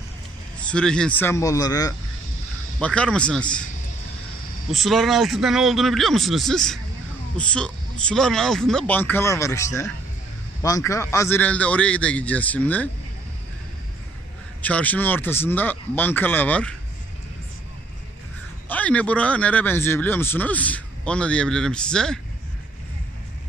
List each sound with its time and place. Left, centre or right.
0.6 s speech: centre
4.7 s speech: centre
14.6 s speech: centre
18.7 s speech: centre